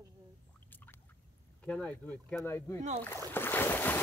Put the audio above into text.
Can I do it? Can I do it? No.